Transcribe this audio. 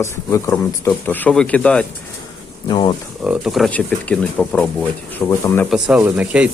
Викормить, тобто, що викидать, от, то краще підкинуть, попробувати. Щоб ви там не писали, не хейт.